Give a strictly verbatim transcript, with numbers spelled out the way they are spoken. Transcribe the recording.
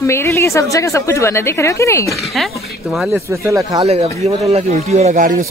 मेरे लिए सब जगह सब कुछ बना, देख रहे हो कि नहीं है? तुम्हारे लिए स्पेशल है, खा ले। अब ये मत बोलना कि उल्टी हो रहा गाड़ी में।